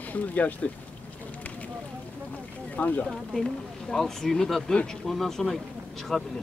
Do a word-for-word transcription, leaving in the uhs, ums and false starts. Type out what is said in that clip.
Geçti. Ancak. Al suyunu da dök, ondan sonra çıkabilir.